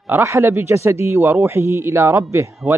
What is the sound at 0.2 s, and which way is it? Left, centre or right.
Speech, right.